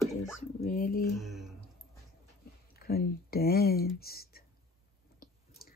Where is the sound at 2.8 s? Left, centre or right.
Left.